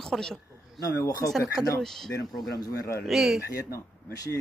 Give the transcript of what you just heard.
نخرجوا. Non mais واخا ما هكاك حنا نقدروش. دايرين programme زوين راه لحياتنا ماشي.